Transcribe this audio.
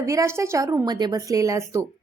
विराज त्याच्या रूममध्ये बसलेला असतो.